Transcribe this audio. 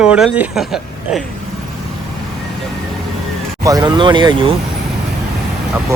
11 മണി കഴിഞ്ഞു. അപ്പോൾ.